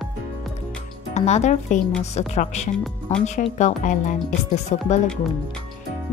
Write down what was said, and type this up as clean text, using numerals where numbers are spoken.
Another famous attraction on Siargao Island is the Sugba Lagoon.